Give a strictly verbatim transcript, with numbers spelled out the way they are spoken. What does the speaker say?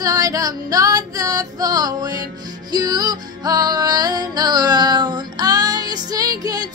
Side, I'm not there for when you are around. I sink it.